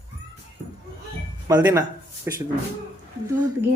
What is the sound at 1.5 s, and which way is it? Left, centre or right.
Speech, centre.